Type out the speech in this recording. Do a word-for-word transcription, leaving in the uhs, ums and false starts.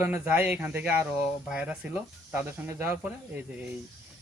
যাই, এখান থেকে আরো ভাইয়েরা ছিল, তাদের সঙ্গে যাওয়ার পরে এই যে এই।